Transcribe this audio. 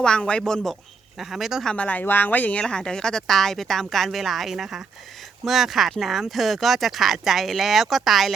วางไว้บนบกนะคะ ไม่ต้องทำอะไรวางไว้อย่างเงี้ยแหละค่ะเดี๋ยวก็จะตายไปตามกาลเวลาเองนะคะ เมื่อขาดน้ำเธอก็จะขาดใจแล้วก็ตาย